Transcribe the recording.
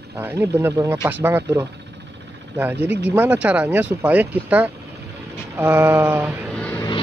Nah, ini bener-bener ngepas banget bro. Nah, jadi gimana caranya supaya kita